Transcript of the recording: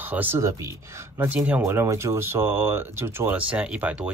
合适的笔。那今天我认为就是说，就做了现在100多。